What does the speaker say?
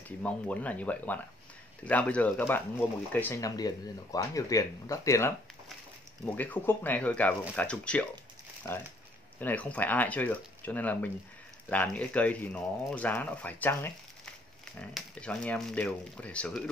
Thì mong muốn là như vậy các bạn ạ. Thực ra bây giờ các bạn mua một cái cây sanh Nam Điền thì nó quá nhiều tiền, nó đắt tiền lắm. Một cái khúc khúc này thôi cả cả chục triệu. Đấy. Cái này không phải ai cũng chơi được, cho nên là mình làm những cái cây thì nó giá nó phải chăng ấy. Đấy, để cho anh em đều có thể sở hữu.